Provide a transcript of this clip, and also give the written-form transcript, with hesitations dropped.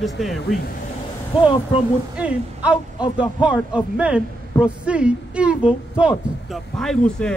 Understand, read. For from within, out of the heart of men, proceed evil thoughts. The Bible says.